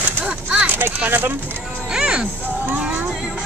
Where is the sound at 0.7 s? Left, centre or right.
Right.